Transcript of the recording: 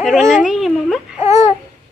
रोना नहीं है मामा।